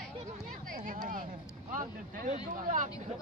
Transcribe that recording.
Không, được thế.